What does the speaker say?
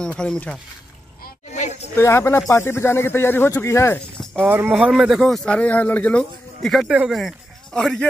खाली मीठा। तो यहाँ पे ना पार्टी पे जाने की तैयारी हो चुकी है और माहौल में देखो सारे यहाँ लड़के लोग इकट्ठे हो गए हैं। और ये।